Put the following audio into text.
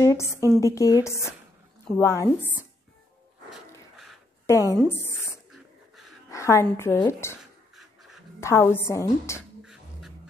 Digits indicates ones, tens, hundred, thousand.